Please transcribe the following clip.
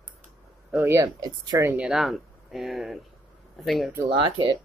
Oh yeah, it's turning it on, and I think we have to lock it.